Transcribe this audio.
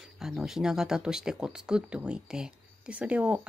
ひな形としてこう作っておいて、で、それを